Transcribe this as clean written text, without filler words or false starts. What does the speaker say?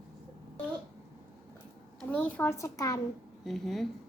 อันนี้ทศกัณฐ์ อือฮึ